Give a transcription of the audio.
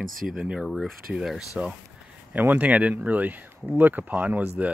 Can see the newer roof too there. So, and one thing I didn't really look upon was the